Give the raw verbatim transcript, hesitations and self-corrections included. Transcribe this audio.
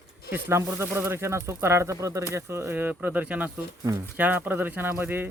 इस्लामपूरचं प्रदर्शन असो, कराडचं प्रदर्शन असो अ, प्रदर्शन असो, हं. ह्या प्रदर्शनामध्ये.